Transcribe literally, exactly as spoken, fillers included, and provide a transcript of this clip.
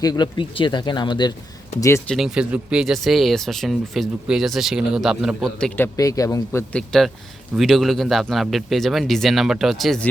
এগুলো পিক চেয়ে থাকেন, আমাদের JS trading Facebook page আছে, S fashion Facebook page আছে, সেখানে কিন্তু আপনারা প্রত্যেকটা পেক এবং প্রত্যেকটার ভিডিওগুলো কিন্তু আপনারা আপডেট পেয়ে যাবেন। ডিজাইন নাম্বারটা হচ্ছে।